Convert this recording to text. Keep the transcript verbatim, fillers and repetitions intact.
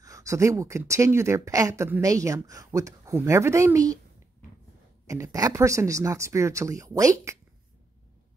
So they will continue their path of mayhem with whomever they meet. And if that person is not spiritually awake,